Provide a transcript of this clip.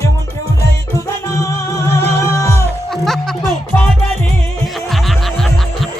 देऊन ठेवलंय तुझं नाव, तू पागली.